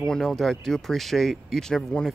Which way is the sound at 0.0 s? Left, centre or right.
Centre.